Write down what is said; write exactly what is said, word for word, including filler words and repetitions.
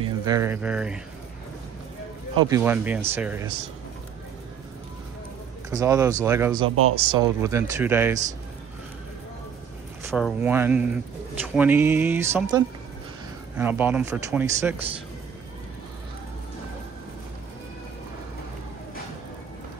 Being very, very... Hope he wasn't being serious. 'Cause all those Legos I bought sold within two days for one twenty something. And I bought them for twenty-six.